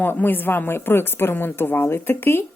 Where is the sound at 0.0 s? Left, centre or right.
Left.